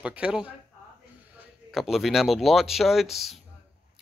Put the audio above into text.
Kettle, a couple of enameled light shades.